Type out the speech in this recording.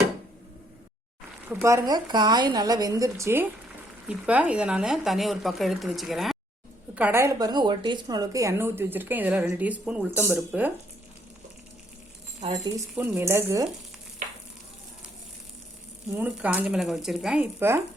இப்போ பாருங்கள், காய் நல்லா வெந்துருச்சு. இப்போ இதை நான் தனியாக ஒரு பக்கம் எடுத்து வச்சுக்கிறேன். கடாயில் பாருங்கள், 1 டீஸ்பூன் அளவுக்கு எண்ணெய் ஊற்றி வச்சுருக்கேன். இதில் 2 டீஸ்பூன் உளுத்தம்பருப்பு, அரை டீஸ்பூன் மிளகு, 3 காஞ்ச மிளகாய் வச்சுருக்கேன். இப்போ